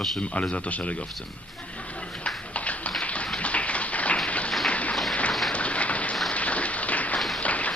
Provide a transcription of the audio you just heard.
Ale za to szeregowcem.